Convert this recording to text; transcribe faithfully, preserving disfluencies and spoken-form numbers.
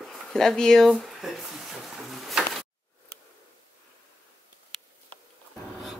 Love you.